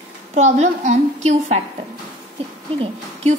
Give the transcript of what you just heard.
Problem on Q factor. ठीक आहे. Q.